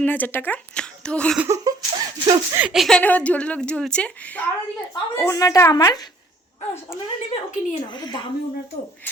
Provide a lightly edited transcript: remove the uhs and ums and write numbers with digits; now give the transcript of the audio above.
3000 টাকা। তো এখানে ও ঝুললুক ঝুলছে। ওড়নাটা আমার। ওনারা নেবে, ওকে নিয়ে নাও, এটা দামি ওনার তো।